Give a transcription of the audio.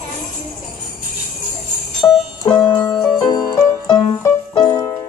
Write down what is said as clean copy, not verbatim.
(no speech)